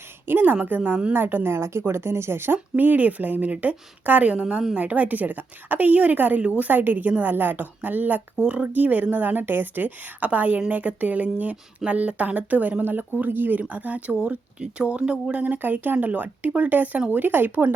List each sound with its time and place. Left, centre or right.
0.3 s a woman's voice: right